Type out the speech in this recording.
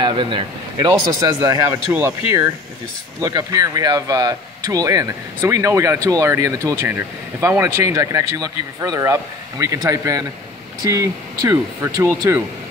Have in there. It also says that I have a tool up here. If you look up here, we have tool in. So we know we got a tool already in the Toolchanger. If I want to change, I can actually look even further up and we can type in T2 for tool 2.